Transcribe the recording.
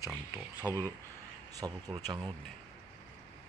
ちゃんとサブコロちゃんがおんね。